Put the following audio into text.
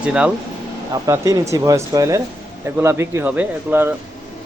Original আপনার 3 inch voice কয়েলের এগুলা বিক্রি হবে। এগুলার।